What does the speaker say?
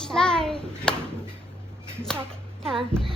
Çak. Tamam.